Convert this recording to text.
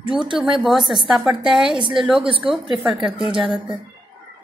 Jute में बहुत सस्ता पड़ता है, इसलिए लोग उसको प्रेफर करते हैं ज़्यादातर।